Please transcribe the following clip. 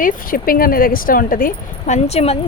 Shipping అనేది extra ఉంటుంది. మంచి మంచి.